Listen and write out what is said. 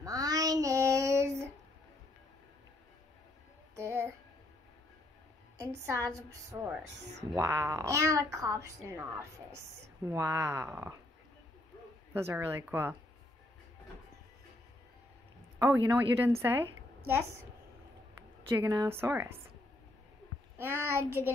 Mine is the Incisivosaurus. Wow. And a cops in office. Wow. Those are really cool. Oh, you know what you didn't say? Yes. Giganotosaurus. Yeah,